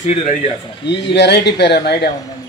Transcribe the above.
Seed ready చేస్తున్నాం. ఈ variety పేరు ఏమైనా ఐడియా ఉందండి?